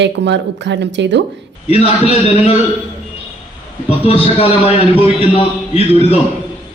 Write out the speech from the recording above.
ജയകുമാർ ഉദ്ഘാടനം ചെയ്തു. ഈ നാട്ടിലെ ജനങ്ങൾ 10 വർഷക്കാലമായി അനുഭവിക്കുന്ന ഈ ദുരിതം.